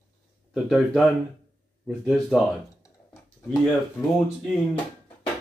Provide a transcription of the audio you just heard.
that they've done with this die. We have brought in.